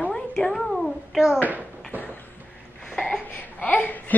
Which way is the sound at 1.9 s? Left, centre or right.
Right.